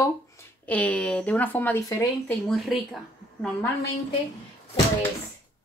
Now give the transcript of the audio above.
De una forma diferente y muy rica. Normalmente, pues,